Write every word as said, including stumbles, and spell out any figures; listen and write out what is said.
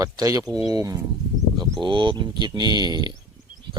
วัดชัยภูมิครับผมคลิปนี้